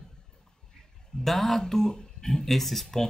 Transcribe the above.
Dado esses pontos